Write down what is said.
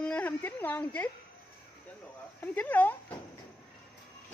29 ngon chứ. 29 luôn hả? 29 luôn.